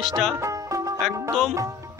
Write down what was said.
একদম।